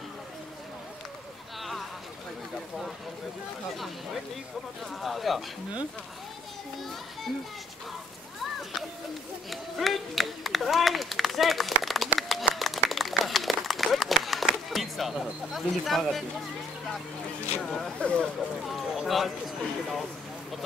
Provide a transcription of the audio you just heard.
Ja. 5, 3, 6. Dienstag. Nimm das Fahrrad mit.